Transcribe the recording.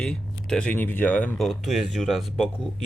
Też jej nie widziałem, bo tu jest dziura z boku.